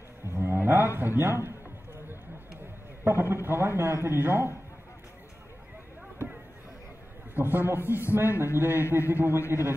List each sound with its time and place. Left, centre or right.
0.2 s a sound: right
3.0 s a man's voice: right
7.3 s a man's voice: right